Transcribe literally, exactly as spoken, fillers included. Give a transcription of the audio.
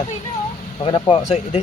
Okay na oh. Okay na po. So,